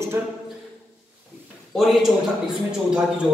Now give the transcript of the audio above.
और ये चौथा, इसमें चौथा की जो।